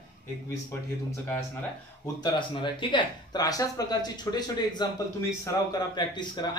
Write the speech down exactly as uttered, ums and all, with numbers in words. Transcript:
एकवीस पट हे तुमचं काय असणार आहे? उत्तर असणार आहे. ठीक आहे, तर अशाच प्रकारचे छोटे छोटे एक्झाम्पल तुम्ही सराव करा, प्रॅक्टिस करा.